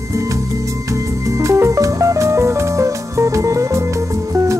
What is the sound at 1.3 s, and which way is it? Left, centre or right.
Music, right.